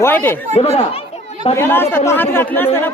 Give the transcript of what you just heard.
वाईट आहे. हे बघा. गेला असता तो हात घातला असता ना.